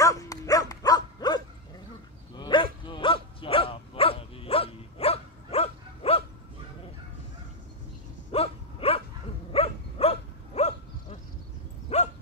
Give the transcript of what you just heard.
Good job, buddy.